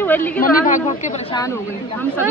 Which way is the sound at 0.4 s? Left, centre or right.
Left.